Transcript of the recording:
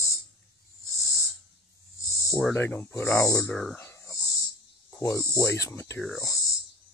Where are they going to put all of their, quote, waste material?